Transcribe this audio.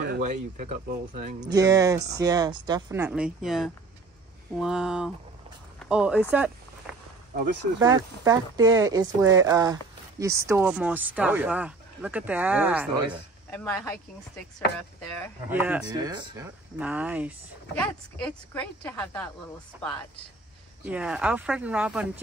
The way you pick up little things. Yes, definitely. Yeah. Wow. Oh, is that Oh, this is back there is where you store more stuff. Oh, yeah. Huh? Look at that. Oh, yeah. And my hiking sticks are up there. Yeah. Sticks. Yeah. Nice. Yeah, it's great to have that little spot. Yeah, our friend Robin.